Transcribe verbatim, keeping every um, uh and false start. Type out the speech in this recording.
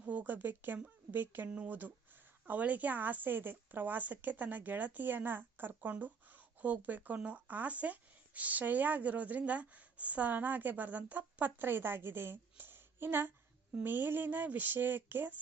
ಹೋಗಬೇಕೆಂ ಬೇಕೆನ್ನುವುದು ಅವಳಿಗೆ ಆಸೆ ಇದೆ. ಪ್ರವಾಸಕ್ಕೆ ತನ್ನ ಗೆಳತಿಯನ್ನು ಕರ್ಕೊಂಡು ಹೋಗಬೇಕು ಅನ್ನೋ ಆಸೆ ಶ್ರೇಯಾಗಿರೋದ್ರಿಂದ ಸಹನಾಗೆ ಬರೆದಂಥ ಪತ್ರ ಇದಾಗಿದೆ. ಇನ್ನು ಮೇಲಿನ ವಿಷಯಕ್ಕೆ.